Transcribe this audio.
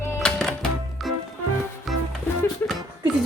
그치?